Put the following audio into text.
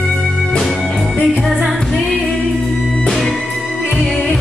Because I'm clean.